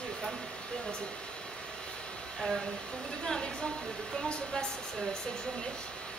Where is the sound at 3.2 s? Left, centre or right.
Centre.